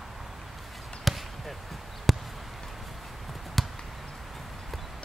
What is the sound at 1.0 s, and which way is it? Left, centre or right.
Basketball bounce, centre.